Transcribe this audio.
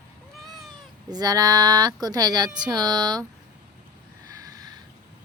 যারা কোথায় যাচ্ছ?